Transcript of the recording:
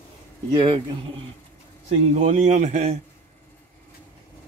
ये सिंगोनियम है।